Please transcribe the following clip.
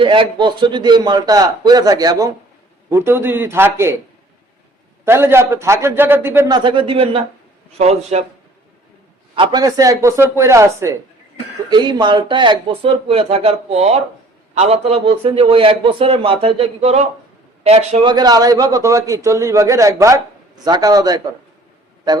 এক বছর যদি এই মালটা পড়ে থাকে এবং ঘুরতে ঘুরতে যদি থাকে, তাহলে যে আপনি থাকলে জাকাত দিবেন, না থাকলে দিবেন না, সহজ হিসাব। আপনার কাছে এক বছর পড়ে আছে, তো এই মালটা এক বছর পড়ে থাকার পর আল্লাহ তাআলা বলছেন যে ওই এক বছরের মাথায় যা কি করো, 100 ভাগের 2.5 ভাগ অথবা কি 40 ভাগের 1 ভাগ যাকাত আদায় করো।